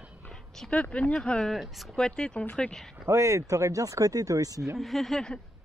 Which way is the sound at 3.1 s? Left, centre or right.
Right.